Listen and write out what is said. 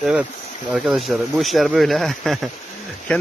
Evet arkadaşlar, bu işler böyle.